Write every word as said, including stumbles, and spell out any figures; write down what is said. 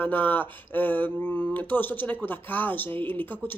na um, to što će neko da kaže ili kako će.